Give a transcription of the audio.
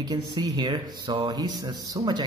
You can see here, so he's so much.